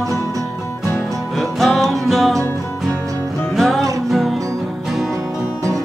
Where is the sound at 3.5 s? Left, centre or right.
Centre.